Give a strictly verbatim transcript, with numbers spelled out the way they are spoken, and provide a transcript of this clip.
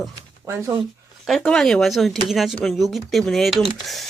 완성 깔끔하게 완성이 되긴 하지만 여기 때문에 좀.